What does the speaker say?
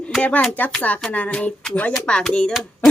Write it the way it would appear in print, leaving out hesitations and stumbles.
แม่บ้านจับสากขนาดนี้ผัวอย่าปากดีเด้อ